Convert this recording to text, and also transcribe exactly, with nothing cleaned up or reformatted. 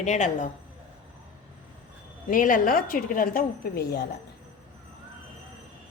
నీళ్ళల్లో నీళ్ళల్లో చిటికెడంతా ఉప్పు వేయాలి.